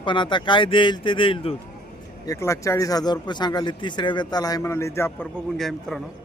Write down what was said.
पण आता काय देईल ते देईल दूध. 1,40,000 रुपये सांगाले, तिसऱ्या वेताला आहे म्हणाले. जापर बघून घ्या मित्रांनो.